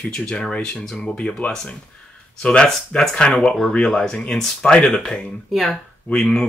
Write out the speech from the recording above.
Future generations and will be a blessing. So that's kind of what we're realizing. In spite of the pain, we move.